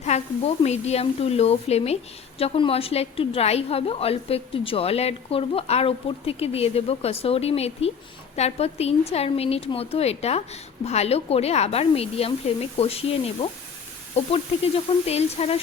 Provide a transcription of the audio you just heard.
থাকবো medium to low ফ্লেমে। যখন মশলা একটু ড্রাই হবে অল্প একটু জল অ্যাড করব আর ওপর থেকে দিয়ে দেবো কসৌরি মেথি। তারপর 3-4 মিনিট মতো এটা ভালো করে আবার মিডিয়াম ফ্লেমে কষিয়ে নেব। ওপর থেকে যখন তেল ছাড়া